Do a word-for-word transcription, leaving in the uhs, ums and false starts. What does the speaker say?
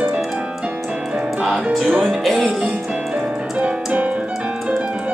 I'm doing eighty.